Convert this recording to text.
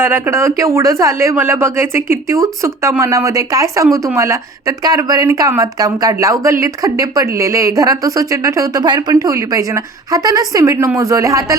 घराकडं केवढं झालंय मला बघायचं, किती उत्सुकता मनामध्ये, काय सांगू तुम्हाला. त्यात कारभाऱ्याने कामात काम काढलं. अहो गल्लीत खड्डे पडलेले, घरात तर स्वच्छता ठेवतो, बाहेर पण ठेवली पाहिजे ना. हातानंच सिमेंटनं मोजवले हाताला.